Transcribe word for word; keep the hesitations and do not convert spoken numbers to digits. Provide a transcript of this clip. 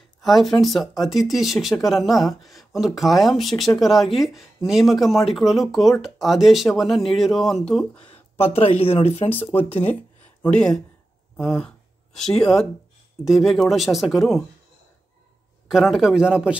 Hi friends, ಅತಿಥಿ ಶಿಕ್ಷಕರನ್ನು ಒಂದು ಖಾಯಂ ಶಿಕ್ಷಕರಾಗಿ ನೇಮಕ ಮಾಡಿಕೊಳ್ಳಲು ಕೋರ್ಟ್ ಆದೇಶವನ್ನು ನೀಡಿರುವ ಒಂದು ಪತ್ರ ಇಲ್ಲಿದೆ ನೋಡಿ ಫ್ರೆಂಡ್ಸ್, ಓದ್ತೀನಿ ನೋಡಿ. ಶ್ರೀ ಅ ದೇವೇಗೌಡ ಶಾಸಕರು, ಕರ್ನಾಟಕ ವಿಧಾನ ಪರಿಷತ್.